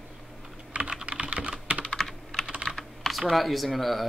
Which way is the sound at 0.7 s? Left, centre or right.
Right.